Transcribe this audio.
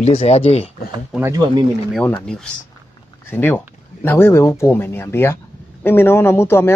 Ulize aje? Unajua mimi nimeona news, si ndio? Na wewe huko umeniambia, mimi naona mtu ame.